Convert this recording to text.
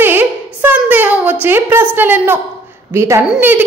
సందేహం వచ్చే ప్రశ్నలెన్నో. వీటన్నిటి.